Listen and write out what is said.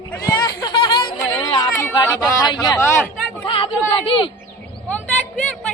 એ આબરૂ ગાડી તો ખાઈ ગયા. આબરૂ કાઢી. ઓમ તો એક ફેર.